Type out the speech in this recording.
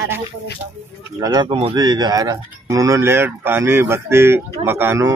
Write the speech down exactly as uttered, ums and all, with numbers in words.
नजर तो मोदी जी के आ रहा है। उन्होंने लाइट, पानी, बत्ती, मकानों।